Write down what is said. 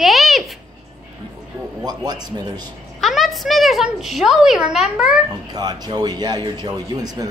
Dave! What, Smithers? I'm not Smithers, I'm Joey, remember? Oh, God, Joey. Yeah, you're Joey. You and Smithers.